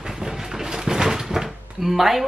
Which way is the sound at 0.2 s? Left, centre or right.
Right.